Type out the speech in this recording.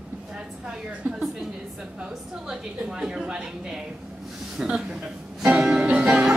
That's how your husband is supposed to look at you on your wedding day.